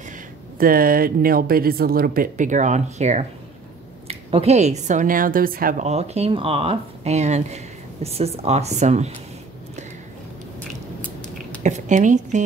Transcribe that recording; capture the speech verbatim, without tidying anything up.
The nail bed is a little bit bigger on here. Okay, so now those have all came off, and this is awesome. If anything,